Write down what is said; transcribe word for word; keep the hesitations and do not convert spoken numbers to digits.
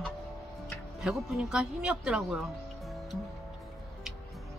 배고프니까 힘이 없더라고요.